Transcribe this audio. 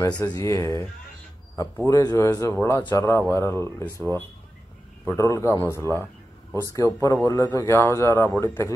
Message ये है, अब पूरे जो है सो बड़ा चल रहा वायरल इस वक्त पेट्रोल का मसला, उसके ऊपर बोले तो क्या हो जा रहा, बड़ी तकलीफ।